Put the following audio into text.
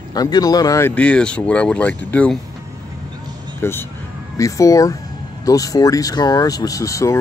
I'm getting a lot of ideas for what I would like to do, because before, those 40s cars, which the silver